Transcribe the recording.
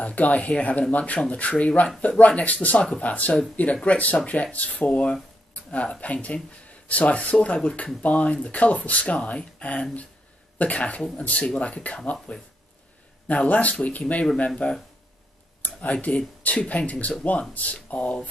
A guy here having a munch on the tree, right next to the cyclepath. So, you know, great subjects for a painting. So I thought I would combine the colourful sky and the cattle and see what I could come up with. Now, last week, you may remember, I did two paintings at once of